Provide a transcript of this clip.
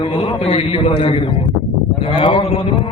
ಅಥವಾ ಇಲ್ಲಿ ಬಂದಾಗಿರ್ಬೋದು, ನಾವು ಯಾವಾಗ ಬಂದ್ರು.